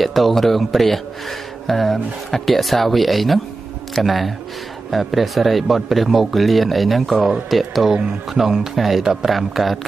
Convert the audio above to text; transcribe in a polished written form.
តងរឿងព្រះអគ្គសាវកអីហ្នឹងកណា ព្រះសិរីបុត្រ ព្រះមោគលានអីហ្នឹង ក៏តាកតងក្នុងថ្ងៃ15កើត។